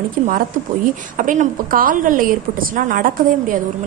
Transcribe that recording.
மணிக்கு மரத்து போய் அப்படியே நம்ம கால்களில் ஏற்பட்டுச்சுன்னா நடக்கவே முடியாது. ஒரு.